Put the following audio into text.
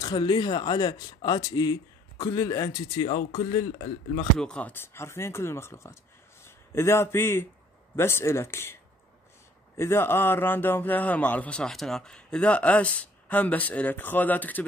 تخليها على @e كل ال entity أو كل المخلوقات، حرفيا كل المخلوقات. إذا P بس الك، إذا R random player، هاي ما اعرفها صراحة R. إذا S هم بس الك، خو إذا تكتب.